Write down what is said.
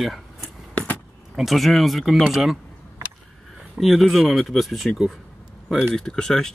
Otworzyłem ją zwykłym nożem. I niedużo mamy tu bezpieczników. No jest ich tylko 6.